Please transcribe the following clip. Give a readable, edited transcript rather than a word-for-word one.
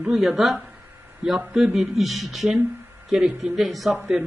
Ya da yaptığı bir iş için gerektiğinde hesap verme.